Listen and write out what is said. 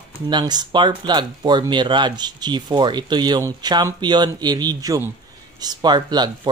Ng spark plug for Mirage G4. Ito yung Champion Iridium spark plug for